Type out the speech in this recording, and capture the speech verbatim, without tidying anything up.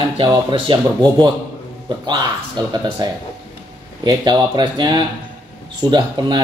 Cawapres yang berbobot, berkelas kalau kata saya. Ya, cawapresnya sudah pernah.